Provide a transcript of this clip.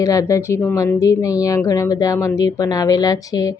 રાધાજીનું મંદિર ને અહીંયા ઘણા બધા મંદિર પણ આવેલા છે.